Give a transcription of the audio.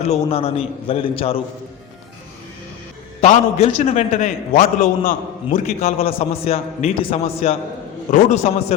ఉన్నానని వెల్లడించారు. తాను గెలిచిన వెంటనే వార్డులో ఉన్న మురికి కాల్వల సమస్య, నీటి సమస్య, రోడ్డు సమస్య.